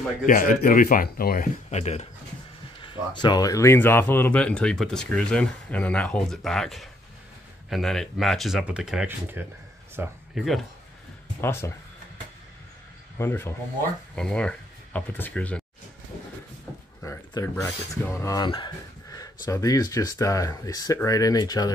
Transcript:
Yeah, it'll be fine. Don't worry. I did. Fuck. So it leans off a little bit until you put the screws in, and then that holds it back. And then it matches up with the connection kit. So you're good. Awesome. Wonderful. One more? One more. I'll put the screws in. All right, third bracket's going on. So these just, they sit right in each other.